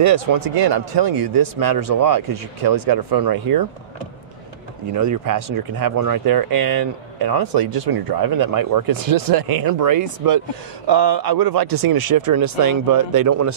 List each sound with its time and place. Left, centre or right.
0.0 s speech: right
4.9 s speech: right